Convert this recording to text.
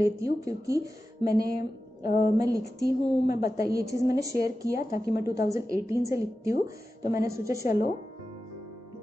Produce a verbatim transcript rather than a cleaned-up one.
लेती हूँ, क्योंकि मैंने आ, मैं लिखती हूँ, मैं बता ये चीज़ मैंने शेयर किया था कि मैं two thousand eighteen से लिखती हूँ, तो मैंने सोचा चलो।